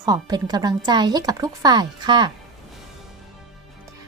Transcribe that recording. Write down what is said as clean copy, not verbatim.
ขอเป็นกำลังใจให้กับทุกฝ่ายค่ะ